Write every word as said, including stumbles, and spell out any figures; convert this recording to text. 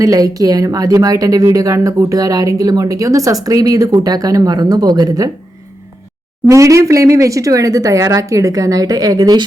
Like ചെയ്യാനും ആദ്യമായിട്ട് എന്റെ വീഡിയോ കാണുന്ന കൂട്ടുകാർ ആരെങ്കിലും ഉണ്ടെങ്കിൽ ഒന്ന് സബ്സ്ക്രൈബ് ചെയ്ത് കൂട്ടാക്കാനും മറന്നു പോകരുത്. മീഡിയം ഫ്ലെയിമിൽ വെച്ചിട്ട് വേണം ഇത് തയ്യാറാക്കി എടുക്കാനായിട്ട്. ഏകദേശം.